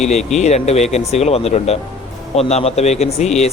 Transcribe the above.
ലേക്ക് രണ്ട് വേക്കൻസികൾ വന്നിട്ടുണ്ട്. ഒന്നാമത്തെ വേക്കൻസി എ.